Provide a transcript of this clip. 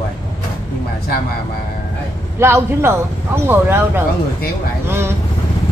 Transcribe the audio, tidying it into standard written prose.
Nhưng mà sao mà Lâu chứ được, có người lâu được. Có người kéo lại. Ừ.